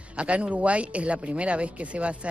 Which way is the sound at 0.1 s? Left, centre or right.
Right.